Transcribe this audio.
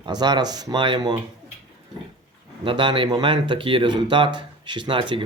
А зараз маємо на даний момент такий результат: 16.